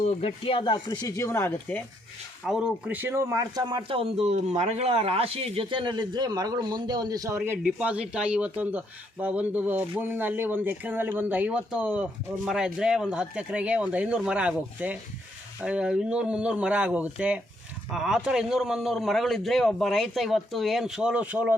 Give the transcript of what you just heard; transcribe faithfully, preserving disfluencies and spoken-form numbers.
ಗಟ್ಟಿಯಾದ ಕೃಷಿ ಜೀವನ ಆಗುತ್ತೆ. ಅವರು ಕೃಷಿನೂ ಮಾಡ್ತಾ ಮಾಡ್ತಾ ಒಂದು ಮರಗಳ ರಾಶಿ ಜೊತೆಯಲ್ಲಿದ್ದರೆ ಮರಗಳು ಮುಂದೆ ಒಂದು ದಿವಸ ಅವರಿಗೆ ಡಿಪಾಸಿಟ್ ಆಗಿ ಇವತ್ತೊಂದು ಬ ಒಂದು ಭೂಮಿನಲ್ಲಿ ಒಂದು ಎಕರೆನಲ್ಲಿ ಒಂದು ಐವತ್ತು ಮರ ಇದ್ದರೆ ಒಂದು ಹತ್ತು ಎಕರೆಗೆ ಒಂದು ಐನೂರು ಮರ ಆಗೋಗುತ್ತೆ, ಇನ್ನೂರು ಮುನ್ನೂರು ಮರ ಆಗೋಗುತ್ತೆ. ಆ ಥರ ಇನ್ನೂರು ಮುನ್ನೂರು ಮರಗಳಿದ್ದರೆ ಒಬ್ಬ ರೈತ ಇವತ್ತು ಏನು ಸೋಲು ಸೋಲು.